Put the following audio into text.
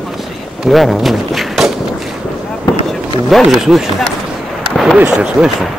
Zaraz. Dobrze, słyszę. Słyszę, słyszę.